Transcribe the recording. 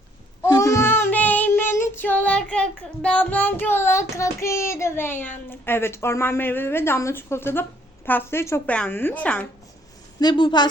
Orman meyveni çolak, damlan çolak kakıyı da beğendim. Evet, orman meyveli ve damla çikolatalı pastayı çok beğendin değil mi sen? Ve bu pasta.